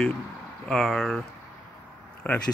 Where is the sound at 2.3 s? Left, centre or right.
Left.